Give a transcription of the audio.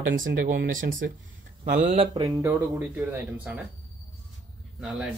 കോട്ടൺസിന്റെ combinations നല്ല പ്രിന്റോട് കൂടിയിട്ട് വരുന്ന ഐറ്റംസ് ആണ്. നല്ല.